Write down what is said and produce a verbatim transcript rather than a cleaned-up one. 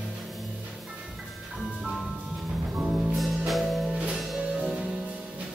(no speech)